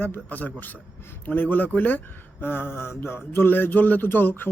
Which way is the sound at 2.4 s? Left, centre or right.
Left.